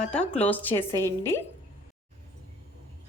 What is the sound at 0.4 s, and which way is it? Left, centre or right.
Speech, centre.